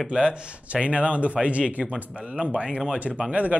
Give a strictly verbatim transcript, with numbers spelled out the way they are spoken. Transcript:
China தான் வந்து five G equipments எல்லாம் பயங்கரமாக வச்சிருப்பாங்க. அதுக்கு.